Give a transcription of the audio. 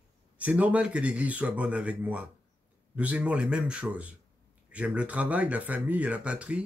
C'est normal que l'Église soit bonne avec moi. Nous aimons les mêmes choses. J'aime le travail, la famille et la patrie.